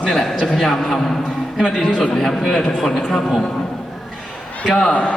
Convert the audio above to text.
เนี่ยแหละจะพยายามทำให้มันดีที่สุดนะครับ เพื่อทุกคนนะครับผม ก็